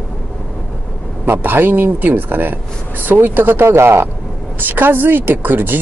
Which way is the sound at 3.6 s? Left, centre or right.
Right.